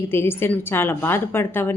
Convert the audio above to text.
తెలిస్తే నువ్వు చాలా బాధపడతావని.